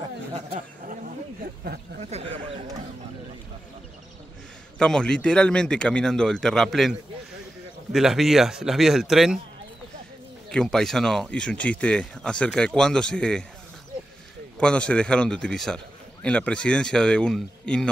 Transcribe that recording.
Estamos literalmente caminando el terraplén de las vías del tren, que un paisano hizo un chiste acerca de cuándo se dejaron de utilizar en la presidencia de un